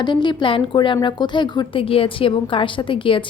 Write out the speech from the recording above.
Suddenly plan করে আমরা কোথায় ঘুরতে গিয়েছি এবং কার সাথে গিয়েছি।